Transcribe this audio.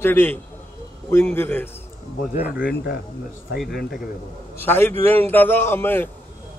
Steady win the race. ବଜାର ଡ୍ରେନ୍ଟା, ସ୍ଥାୟୀ ଡ୍ରେନ୍ଟା କେବେ ହେବ? ସାଇ ଡ୍ରେନ୍ଟାର ଆମେ।